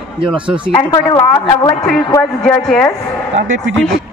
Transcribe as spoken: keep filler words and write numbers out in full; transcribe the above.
Jo la so si. And for the last, I would like to request the judges. Tangte P D.